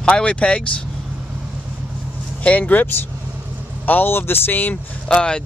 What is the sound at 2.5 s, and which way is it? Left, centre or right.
Speech, left.